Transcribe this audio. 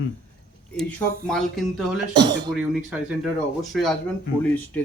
এইসব মাল কিনতে হলে শান্তিপুর ইউনিক শাড়ি সেন্টারে অবশ্যই আসবেন। ফুল।